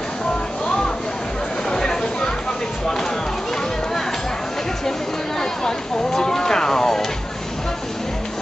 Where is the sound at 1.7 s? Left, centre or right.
Centre.